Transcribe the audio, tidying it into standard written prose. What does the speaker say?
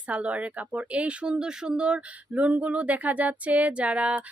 সালোয়ারের কাপড়। এই সুন্দর সুন্দর লোনগুলো দেখা যাচ্ছে, যারা